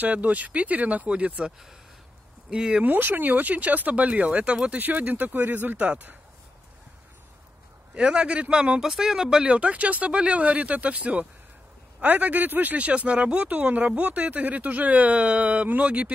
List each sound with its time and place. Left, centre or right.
0.0 s speech: right
2.5 s speech: centre
2.8 s speech: right
7.9 s speech: right
9.5 s speech: right